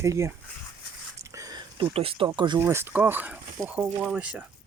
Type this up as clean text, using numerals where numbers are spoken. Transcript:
Є. Тут ось також у листках поховалися.